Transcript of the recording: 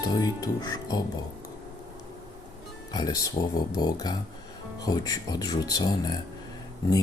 Stoi tuż obok. Ale słowo Boga, choć odrzucone,